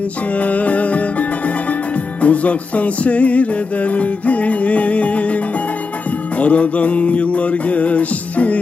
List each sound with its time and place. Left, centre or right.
0.4 s music: left
2.2 s music: left